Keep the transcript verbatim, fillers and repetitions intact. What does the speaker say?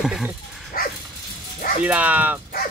Vì là.